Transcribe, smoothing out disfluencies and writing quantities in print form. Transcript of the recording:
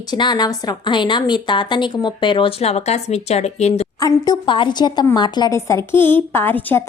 ఇచ్చినా అనవసరం. అయినా మీ తాత నీకు 30 రోజులు అవకాశం ఇచ్చాడు ఎందుకు అంటూ పారిజాతం మాట్లాడేసరికి పారిజాతం.